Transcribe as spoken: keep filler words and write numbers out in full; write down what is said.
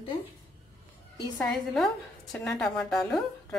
అంటే ఈ సైజులో చిన్న టమాటాలు.